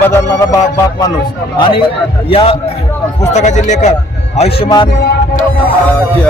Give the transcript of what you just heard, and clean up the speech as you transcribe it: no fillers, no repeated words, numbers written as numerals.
बदलणारा बाप बाप माणूस. आणि या पुस्तकाचे लेखक आयुष्यमान.